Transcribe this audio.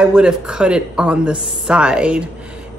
I would have cut it on the side.